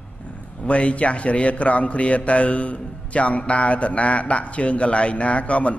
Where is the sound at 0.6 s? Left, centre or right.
Left.